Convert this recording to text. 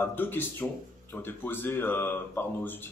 Deux questions qui ont été posées par nos utilisateurs.